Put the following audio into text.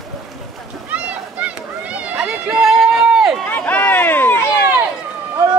Allez Chloé! Hey!